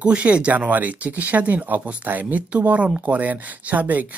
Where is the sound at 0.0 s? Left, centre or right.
Centre.